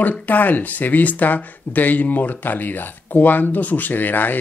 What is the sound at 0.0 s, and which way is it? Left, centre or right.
Speech, left.